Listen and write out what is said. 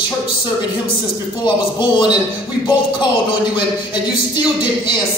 Church serving him since before I was born, and we both called on you, and you still didn't answer.